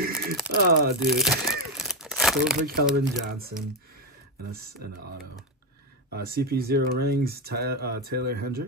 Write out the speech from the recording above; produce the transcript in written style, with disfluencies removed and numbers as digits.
Oh, dude. Silver Keldon Johnson and an auto. CP0 rings, Taylor Hendricks.